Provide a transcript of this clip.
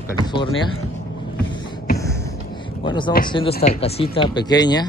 California. Bueno, estamos haciendo esta casita pequeña.